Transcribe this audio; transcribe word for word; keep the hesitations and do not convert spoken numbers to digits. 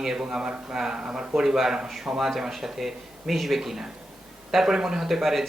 এবং আমার আমার পরিবার, আমার সমাজ আমার সাথে মিশবে কিনা। তারপরে মনে হতে পারে।